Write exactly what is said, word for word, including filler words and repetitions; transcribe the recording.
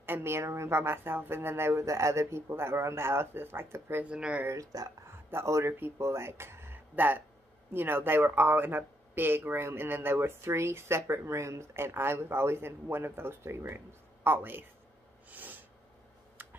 And me in a room by myself, and then there were the other people that were on dialysis, like the prisoners, the, the older people, like that, you know, they were all in a big room, and then there were three separate rooms, and I was always in one of those three rooms, always.